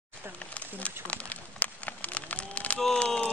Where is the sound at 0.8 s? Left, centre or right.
Left.